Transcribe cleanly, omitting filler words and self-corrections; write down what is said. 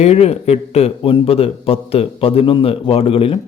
7, 8, 9, 10, 11 വാർഡുകളിലും.